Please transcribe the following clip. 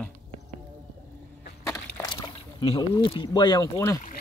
នេះអូពី3បងប្អូននេះ។